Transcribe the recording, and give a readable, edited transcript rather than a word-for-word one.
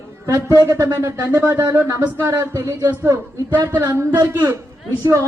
ప్రత్యేకతమైన ధన్యవాదాలు, నమస్కారాలు తెలియజేస్తూ విద్యార్థులందరికీ విష్.